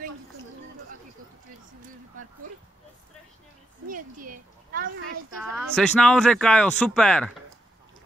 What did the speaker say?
Seš nahoře, Kajo, super.